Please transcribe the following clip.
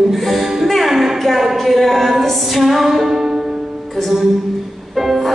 Man, I gotta get out of this town, 'cause I'm